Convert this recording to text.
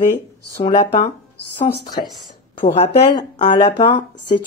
Son lapin sans stress. Pour rappel, un lapin, c'est